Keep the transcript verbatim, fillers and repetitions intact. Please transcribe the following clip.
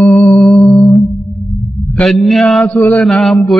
കന്യാസുതനാം.